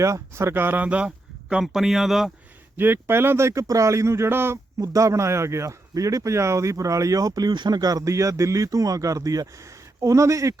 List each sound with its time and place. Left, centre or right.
0.0 s speech: right
0.9 s a sound: centre
1.6 s speech: centre
2.7 s speech: right
4.8 s speech: right
5.9 s speech: right
10.0 s speech: right